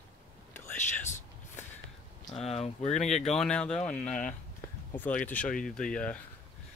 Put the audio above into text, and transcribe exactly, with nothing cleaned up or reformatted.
Delicious. Uh, we're gonna get going now though, and uh, hopefully I get to show you the uh,